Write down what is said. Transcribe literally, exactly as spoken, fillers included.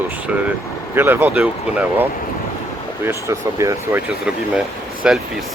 Cóż, y, wiele wody upłynęło. A tu jeszcze sobie, słuchajcie, zrobimy selfie.